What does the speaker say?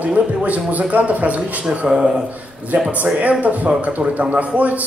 И мы привозим музыкантов различных для пациентов, которые там находятся.